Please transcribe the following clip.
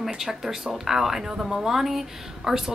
I checked, they're sold out. I know the Milani are sold